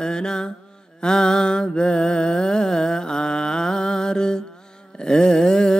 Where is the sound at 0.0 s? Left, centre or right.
Centre.